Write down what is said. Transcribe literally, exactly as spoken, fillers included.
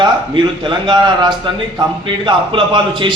మీరు తెలంగాణ రాష్ట్రాన్ని కంప్లీట్గా అప్పుల పాలు చేసి.